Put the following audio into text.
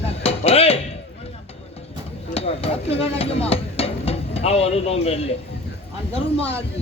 ભાઈ, આવો નામ એટલે. જરૂરમાં.